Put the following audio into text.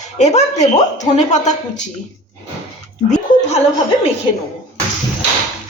এবার দেব ধনে পাতা কুচি, দিয়ে খুব ভালোভাবে মেখে নেব।